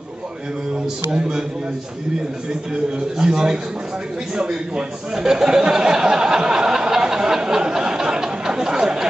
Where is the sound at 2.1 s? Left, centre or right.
Centre.